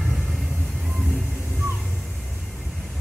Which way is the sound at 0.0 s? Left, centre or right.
Centre.